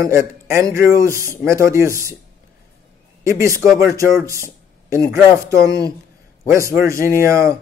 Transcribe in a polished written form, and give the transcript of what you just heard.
At Andrews Methodist Episcopal Church in Grafton, West Virginia,